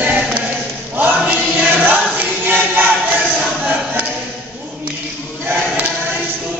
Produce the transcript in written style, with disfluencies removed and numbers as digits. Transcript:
É Reis. Oh minha Rosinha, cartas são papéis. Comigo Zé Reis.